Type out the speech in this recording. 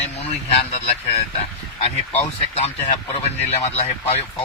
म्हणून ह्या अंदाजला खेळायचा. आणि हे पाऊस एक तर आमच्या ह्या परभणी जिल्ह्यामधला हे पाऊस.